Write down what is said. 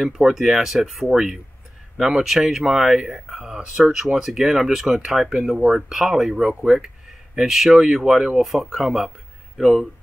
Import the asset for you. Now I'm going to change my search once again. I'm just going to type in the word poly real quick and show you what it will come up. It'll